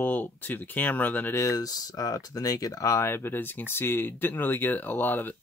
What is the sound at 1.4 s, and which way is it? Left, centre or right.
Speech, left.